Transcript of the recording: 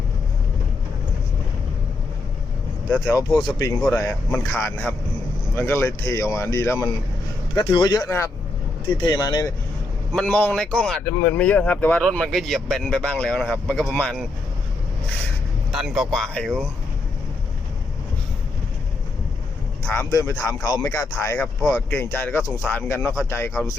แต่แถวพวกสปริงพวกอะไรอะมันขาดนะครับ มันก็เลยเทออกมาดีแล้วมันก็ถือว่าเยอะนะครับ ที่เทมาเนี่ย มันมองในกล้องอาจจะเหมือนไม่เยอะครับ แต่ว่ารถมันก็เหยียบแบนไปบ้างแล้วนะครับ มันก็ประมาณ ตันกว่าๆอยู่ ถามเดินไปถามเขาไม่กล้าถ่ายครับเพราะเกรงใจแล้วก็สงสารเหมือนกันเนาะเข้าใจเขารู้สึก